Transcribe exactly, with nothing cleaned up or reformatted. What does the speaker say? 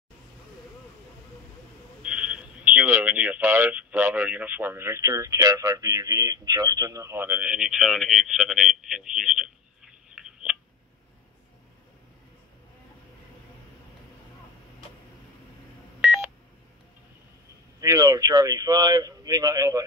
Kilo India five, Bravo Uniform Victor, K I five B U V, Justin on an Anytone eight seven eight in Houston. Kilo Charlie five, Lima Alpha.